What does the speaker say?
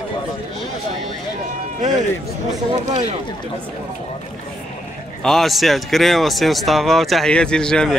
السي عبد الكريم والسي مصطفى، وتحياتي للجميع.